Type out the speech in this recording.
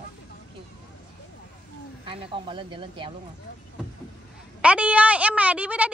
Hai mẹ con bà lên giờ lên chèo luôn rồi. Daddy ơi, em mà đi với Daddy.